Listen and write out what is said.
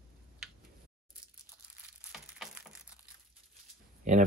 And